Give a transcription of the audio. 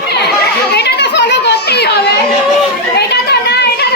এটা তো ফলো করতেই হবে, এটা তো না, এটা।